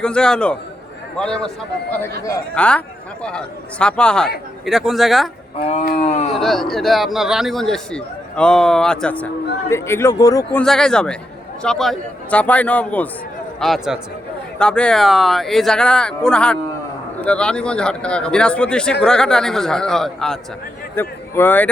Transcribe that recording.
কোন জায়গা হলো? হ্যাঁ, সাপাহার। এটা কোন জায়গা? এটা আপনার রানীগঞ্জ এসছি। ও আচ্ছা আচ্ছা। তো এগুলো গরু কোন জায়গায় যাবে? চাপাই। চাঁপাই নবাবগঞ্জ। আচ্ছা আচ্ছা। তারপরে এই জায়গাটা কোন হাট? এটা রানীগঞ্জ হাট কাকা। দিনাজপুর ডিস্ট্রিক্ট, ঘোড়াঘাট রানীগঞ্জ হাট। হয়। আচ্ছা, তো এটা।